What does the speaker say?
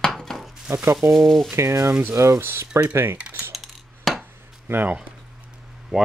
A couple cans of spray paint. Now, why